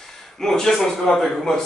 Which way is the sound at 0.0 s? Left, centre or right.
Centre.